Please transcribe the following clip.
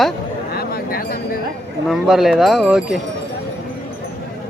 Number లేదా? Okay.